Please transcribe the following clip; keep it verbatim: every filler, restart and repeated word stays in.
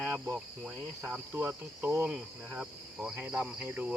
บอกหวยสามตัวตรงๆนะครับ ขอให้ร่ำให้รวย